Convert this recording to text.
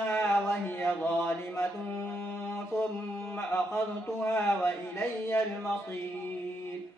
وهي ظالمة ثم أخذتها وإلي المصير.